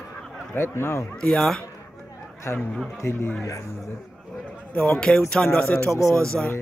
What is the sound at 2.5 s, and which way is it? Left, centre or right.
Speech, left.